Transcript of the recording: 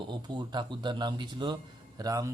অপুর ঠাকুরদার নাম কি ছিল? রাম।